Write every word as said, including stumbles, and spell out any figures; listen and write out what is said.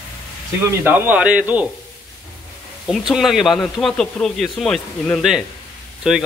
지금 이 나무 아래에도 엄청나게 많은 토마토 프록이 숨어 있, 있는데 저희가